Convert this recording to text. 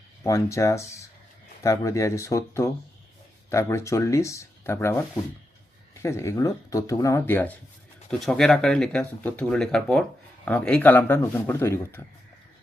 50, তারপরে দেওয়া আছে 70, তারপরে 40, তারপরে আবার 20। ঠিক আছে, এগুলো তথ্যগুলো আমার দেওয়া আছে। তো ছকের আকারে লেখা তথ্যগুলো লেখার পর আমাকে এই কালামটা নতুন করে তৈরি করতে হবে।